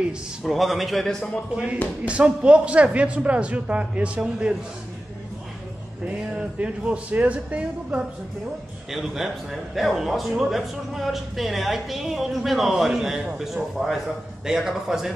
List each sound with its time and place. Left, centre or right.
0.4 s a man's voice: centre
2.0 s a man's voice: centre
6.3 s a man's voice: centre
8.9 s a man's voice: centre